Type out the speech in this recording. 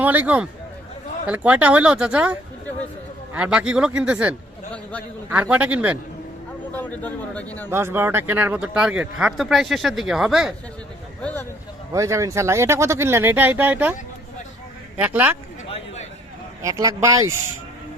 আলাইকুম। তাহলে কয়টা হইলো চাচা? আর বাকিগুলো কিনতেছেন? আর কয়টা কিনবেন? 10-12টা কেনার মতো টার্গেট। হাট তো প্রায় শেষের দিকে, হবে, হয়ে যাবে ইনশাল্লাহ। এটা কত কিনলেন? এটা এটা এটা 1 লাখ, 1,22,000।